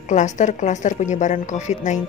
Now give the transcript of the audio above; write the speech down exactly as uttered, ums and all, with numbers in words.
Klaster-klaster penyebaran COVID sembilan belas.